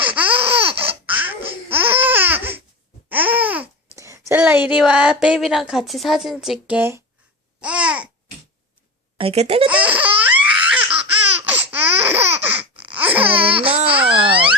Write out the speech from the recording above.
셀라 이리 와. Baby랑 같이 사진 찍게. 알겠다, 알겠다. 잘한다.